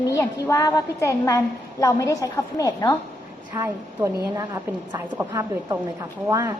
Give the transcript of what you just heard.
นี้อย่างที่ว่าพี่เจนมันเราไม่ได้ใช้ Coffee Mate เนาะ ใช่ตัวนี้นะคะเป็นสายสุขภาพโดยตรงเลยค่ะ เพราะว่า